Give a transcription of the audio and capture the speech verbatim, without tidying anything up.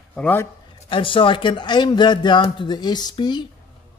All right, and so I can aim that down to the S P.